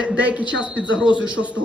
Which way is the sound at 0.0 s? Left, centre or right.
Right.